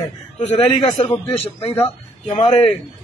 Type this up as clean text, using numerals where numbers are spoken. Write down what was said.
तो इस रैली का सिर्फ उद्देश्य इतना ही था कि हमारे